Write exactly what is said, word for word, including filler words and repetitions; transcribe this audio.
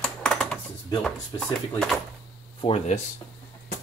This is built specifically for this.